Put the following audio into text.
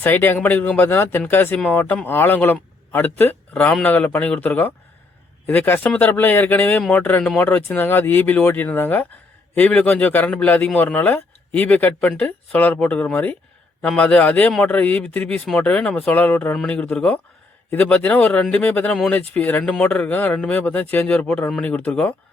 Site எங்கே பண்ணி கொடுக்கோம் பார்த்தீங்கன்னா தென்காசி மாவட்டம் ஆலங்குளம் அடுத்து ராம்நகரில் பண்ணி கொடுத்துருக்கோம். இது கஸ்டமர் தரப்பில் ஏற்கனவே மோட்டர் 2 மோட்டர் வச்சுருந்தாங்க. அது இபியில் ஓட்டிட்டு இருந்தாங்க. இபியில் கொஞ்சம் கரண்ட் பில் அதிகமாக வரனால இபியை கட் பண்ணிட்டு சோலார் போட்டுக்கிற மாதிரி நம்ம அதே motor EB 3 piece மோட்டரவே நம்ம சோலார் ஓட்டு ரன் பண்ணி கொடுத்துருக்கோம். இது பார்த்தீங்கன்னா ஒரு ரெண்டுமே பார்த்தீங்கன்னா 3 HP 2 motor இருக்காங்க. ரெண்டுமே பார்த்தீங்கன்னா சேஞ்ச் ஓவர் போட்டு ரன் பண்ணி கொடுத்துருக்கோம்.